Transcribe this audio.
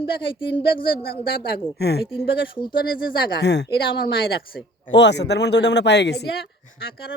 Bag, এই তিন bag যে দাদা গো, এই তিন ব্যাগের সুলতানের যে জায়গা, এটা আমার মায়ের রাখছে। ও আচ্ছা, তার মানে তো ওটা আমরা পাইয়ে গেছি। এটা আকার।